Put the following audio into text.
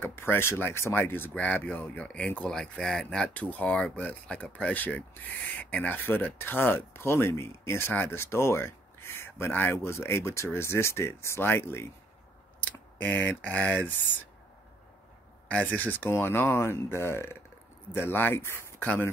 A pressure, like somebody just grab your ankle like that, not too hard, but like a pressure. And I felt a tug pulling me inside the store, but I was able to resist it slightly. And as this is going on, the light coming